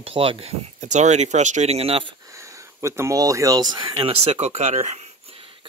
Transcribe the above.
Plug. It's already frustrating enough with the molehills and a sickle cutter.